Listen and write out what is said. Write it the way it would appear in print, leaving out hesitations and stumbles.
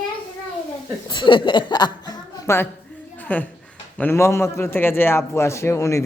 মানে মোহাম্মদপুর থেকে যে আপু আসে উনি।